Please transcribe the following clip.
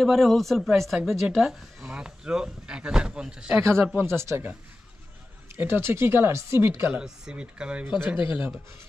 এবারে wholesale price থাকবে যেটা মাত্র 1050। 1050 টাকা। এটা হচ্ছে কি কালার? সিবিট কালার। সিবিট কালারের ভিতরে। দেখালে হবে।